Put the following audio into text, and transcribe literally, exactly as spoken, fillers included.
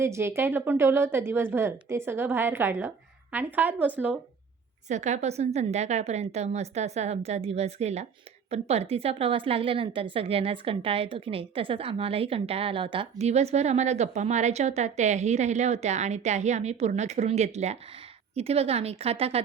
जे काही लपून ठेवलं होतं दिवसभर ते सगळं बाहेर काढलं आणि खात बसलो. सकाळपासून संध्याकाळपर्यंत मस्त असा आमचा दिवस गेला. पण परतीचा प्रवास लागल्यानंतर सगळ्यांनाच कंटाळा येतो की नाही, तसाच आम्हालाही कंटाळा आला होता. दिवसभर आम्हाला गप्पा मारायच्या होत्या, त्याही राहिल्या होत्या आणि त्याही आम्ही पूर्ण करून घेतल्या. इथे बघा, आम्ही खाता खाता.